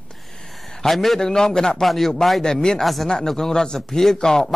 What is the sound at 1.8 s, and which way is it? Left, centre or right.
Speech, centre.